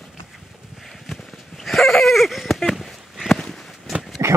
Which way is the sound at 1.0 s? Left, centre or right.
Centre.